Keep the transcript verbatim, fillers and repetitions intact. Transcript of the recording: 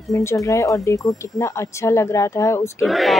चल रहा है और देखो कितना अच्छा लग रहा था। उसके बाद।